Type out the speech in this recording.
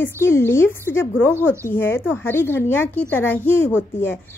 इसकी लीव्स जब ग्रो होती है तो हरी धनिया की तरह ही होती है।